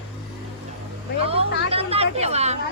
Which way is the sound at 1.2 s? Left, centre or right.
Centre.